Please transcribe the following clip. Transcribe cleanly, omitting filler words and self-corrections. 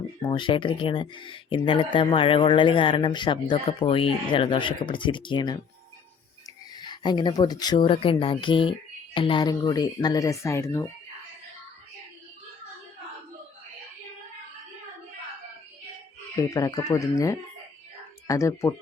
മോശമായിട്ടിരിക്കുകയാണ്. ഇന്നലത്തെ മഴ കൊള്ളൽ കാരണം ശബ്ദമൊക്കെ പോയി, ജലദോഷമൊക്കെ പിടിച്ചിരിക്കുകയാണ്. അങ്ങനെ പൊതിച്ചോറൊക്കെ ഉണ്ടാക്കി എല്ലാവരും കൂടി നല്ല രസമായിരുന്നു. പേപ്പറൊക്കെ പൊതിഞ്ഞ് അത്.